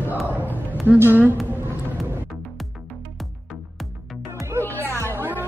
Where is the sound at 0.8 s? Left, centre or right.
Right.